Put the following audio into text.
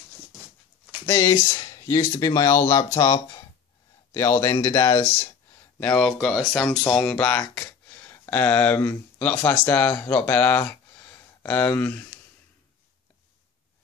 This used to be my old laptop, the old Endidaz. Now I've got a Samsung Black. A lot faster, a lot better.